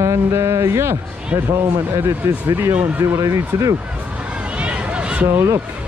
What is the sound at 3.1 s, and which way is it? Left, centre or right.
Speech, right.